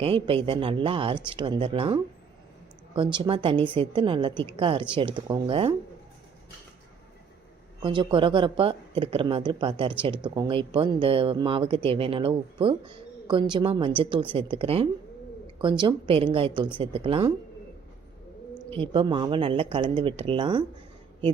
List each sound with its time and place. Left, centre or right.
0.0 s speech: right
7.8 s speech: right
18.8 s speech: centre